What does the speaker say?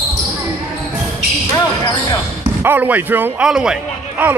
All the way, June. All the way. All the